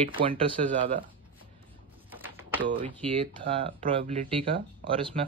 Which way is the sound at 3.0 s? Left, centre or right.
Centre.